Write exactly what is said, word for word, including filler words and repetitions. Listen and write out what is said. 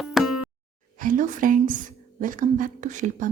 Hello friends, welcome back to Shilpa.